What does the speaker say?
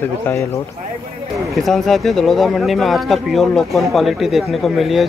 बिका ये लोड। किसान साथियों, दलौदा मंडी में आज का pure local quality देखने को मिली है।